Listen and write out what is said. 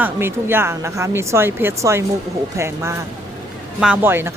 มีทุกอย่างนะคะ มีสร้อยเพชรสร้อยมุกโอ้โหแพงมาก มาบ่อยนะคะ